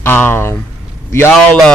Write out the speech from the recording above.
Y'all.